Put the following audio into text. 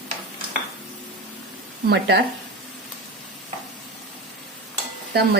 मटार. आता.